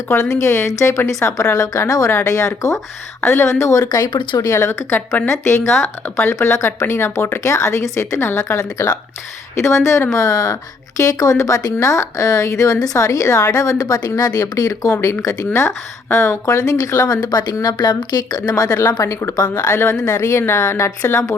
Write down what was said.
குழந்தைங்க என்ஜாய் பண்ணி சாப்பிட்ற அளவுக்கான ஒரு அடையாக இருக்கும். அதில் வந்து ஒரு கைப்பிடிச்சோடி அளவுக்கு கட் பண்ண தேங்காய் பல் பல்லாக கட் பண்ணி நான் போட்டிருக்கேன். அதையும் சேர்த்து நல்லா கலந்துக்கலாம். இது வந்து நம்ம கேக்கு வந்து பார்த்திங்கன்னா, இது வந்து சாரி, இது அடை வந்து பார்த்திங்கன்னா அது எப்படி இருக்கும் அப்படின்னு பார்த்திங்கன்னா, குழந்தைங்களுக்கெல்லாம் வந்து பார்த்திங்கன்னா ப்ளம் கேக் இந்த மாதிரிலாம் பண்ணி கொடுப்பாங்க. அதில் வந்து நிறைய நட்ஸ் எல்லாம் போட்டு.